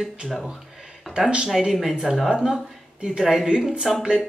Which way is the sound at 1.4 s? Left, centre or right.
Centre.